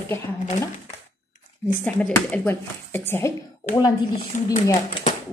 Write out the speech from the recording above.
كاع هما نستعمل الألوان تاعي ولا ندير les souligneurs.